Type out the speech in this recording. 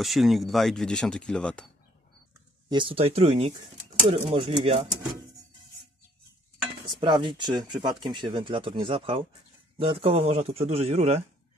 Silnik 2,2 kW. Jest tutaj trójnik, który umożliwia sprawdzić, czy przypadkiem się wentylator nie zapchał. Dodatkowo można tu przedłużyć rurę.